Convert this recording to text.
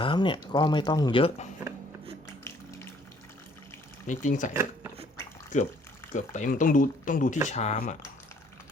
ำเนี่ยก็ไม่ต้องเยอะ จริงๆใส่ เกือบเต็มต้องดูที่ชามอ่ะ